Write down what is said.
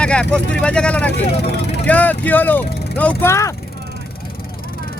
কস্তুরি বাজে গেল নাকি? কি হলো নৌকা?